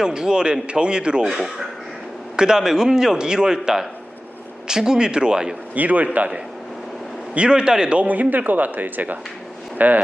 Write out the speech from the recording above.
6월엔 병이 들어오고, 그 다음에 음력 1월달 죽음이 들어와요. 1월달에. 1월달에 너무 힘들 것 같아요, 제가. 예.